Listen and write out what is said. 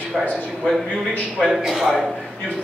Crisis. When you reach 25, you